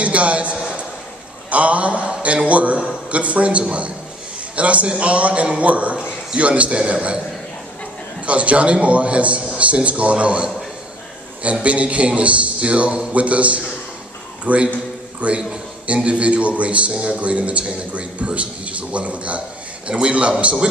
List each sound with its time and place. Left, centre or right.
0.0 s a sound: right
1.5 s a man's voice: right
5.9 s a sound: right
6.4 s a man's voice: right
8.3 s a man's voice: right
11.6 s a man's voice: right